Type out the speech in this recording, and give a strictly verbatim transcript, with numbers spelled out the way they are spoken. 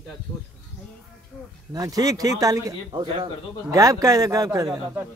ना ठीक ठीक ताली गैप कर दे, गैप कर दे।